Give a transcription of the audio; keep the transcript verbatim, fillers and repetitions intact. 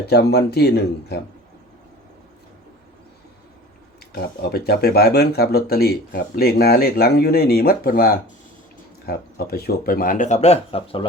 ประจำวันที่หนึ่งครับ ครับเอาไปจับไปบายเบิ้งครับลอตเตอรี่ครับเลขหน้าเลขหลังอยู่ในนี่หมดเพิ่นว่า ครับเอาไปโชคไปหมานเด้อครับเด้อครับสำหรับ